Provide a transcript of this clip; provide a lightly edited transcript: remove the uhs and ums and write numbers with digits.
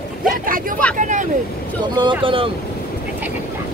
Ye kage makana amɛ. Kɔ makana amɛ.